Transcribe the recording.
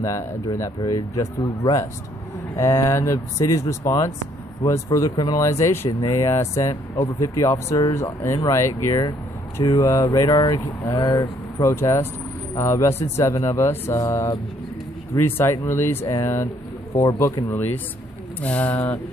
That during that period, just through arrest. And the city's response was further criminalization. They sent over 50 officers in riot gear to raid our protest, arrested 7 of us, 3 cite and release and 4 book and release.